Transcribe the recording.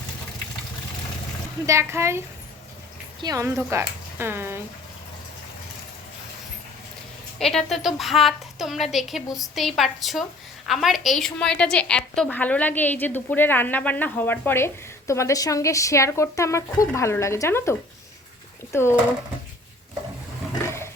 দেখাই কি অন্ধকার। এটাতে তো ভাত তোমরা দেখে বুঝতেই পারছো। আমার এই সময়টা যে এত ভালো লাগে, এই যে দুপুরে রান্না বান্না হওয়ার পরে তোমাদের সঙ্গে শেয়ার করতে আমার খুব ভালো লাগে, জানো তো। তো।